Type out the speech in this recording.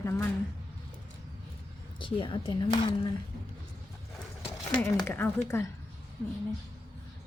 น้ำมัน เขี่ยเอาแต่น้ำมันมัน ไม่อันนี้ก็เอาคือกัน นี่นะ